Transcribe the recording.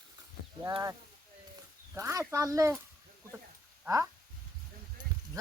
या काय चाललंय कुठं? हा.